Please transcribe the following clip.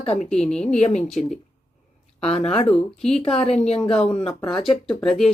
కమిటీని నియమించింది. ఆనాడు కీకారణ్యంగా ఉన్న ప్రాజెక్టు.